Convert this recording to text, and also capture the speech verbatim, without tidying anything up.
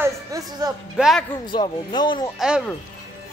Guys, this is a backrooms level. No one will ever.